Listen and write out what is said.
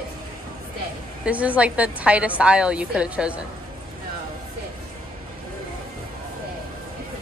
Stay. This is like the tightest aisle you could have chosen. No, sit. Stay.